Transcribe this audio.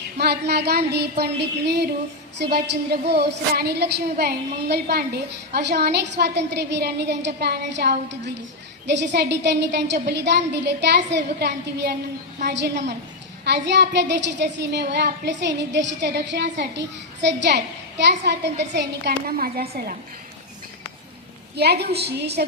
महात्मा गांधी, पंडित नेहरू, सुभाषचंद्र बोस, राणी लक्ष्मीबाई, मंगल पांडे अशा अनेक स्वातंत्र्यवीरांनी त्यांच्या प्राणाची आहुती दिली. देशासाठी त्यांनी त्यांचे बलिदान दिले. त्या सर्व क्रांतीवीरांना माझे नमन. आजही आपल्या देशाच्या सीमेवर आपले सैनिक देशाच्या रक्षणासाठी सज्ज आहेत. त्या स्वातंत्र्य सैनिकांना माझा सलाम. या दिवशी.